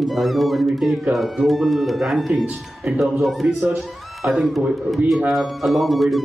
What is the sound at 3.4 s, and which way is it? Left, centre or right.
Speech, right.